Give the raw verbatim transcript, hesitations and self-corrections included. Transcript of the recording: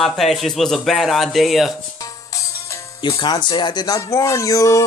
Eye patches was a bad idea. You can't say I did not warn you.